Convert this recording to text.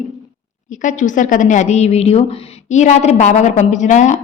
ఇక చూసారు కదండి, అది ఈ వీడియో. ఈ రాత్రి బాబాగారు పంపించిన.